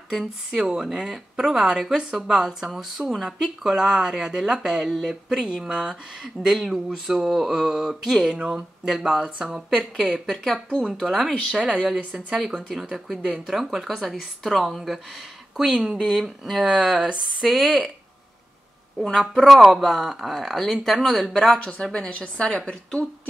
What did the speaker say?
Attenzione, provare questo balsamo su una piccola area della pelle prima dell'uso pieno del balsamo. Perché? Perché appunto la miscela di oli essenziali contenuta qui dentro è un qualcosa di strong, quindi se una prova all'interno del braccio sarebbe necessaria per tutti.